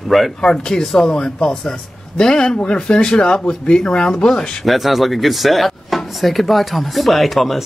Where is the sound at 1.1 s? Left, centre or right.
Left.